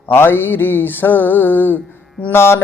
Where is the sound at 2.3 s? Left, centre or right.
Left.